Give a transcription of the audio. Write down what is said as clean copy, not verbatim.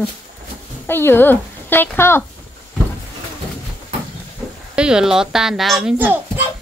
Bây giờ lấy không? Bây giờ lọ tan đã mình sao?